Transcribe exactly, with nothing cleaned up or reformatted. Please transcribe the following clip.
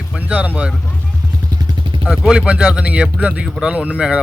பஞ்சாரம் இருக்கும். அந்த கோழி பஞ்சாரத்தை நீங்கள் எப்படி தான் தூக்கி போட்டாலும் ஒன்றுமே ஆகாது.